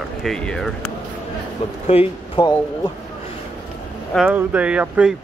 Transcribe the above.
Here. The people. Oh, they are people.